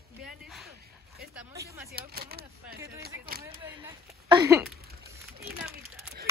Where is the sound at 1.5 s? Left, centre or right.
Centre.